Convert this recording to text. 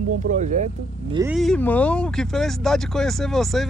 Bom projeto. Meu irmão, que felicidade de conhecer vocês.